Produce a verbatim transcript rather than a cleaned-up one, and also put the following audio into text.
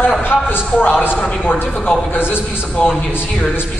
Try to pop this core out, it's going to be more difficult because this piece of bone is here and this piece